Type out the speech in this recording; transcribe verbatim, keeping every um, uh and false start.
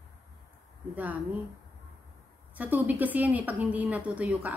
Ang dami. Sa tubig kasi yan eh, pag hindi natutuyo ka.